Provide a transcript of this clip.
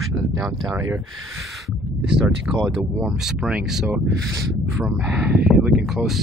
Of the downtown right here, they start to call it the Warm Spring. So from if you're looking close.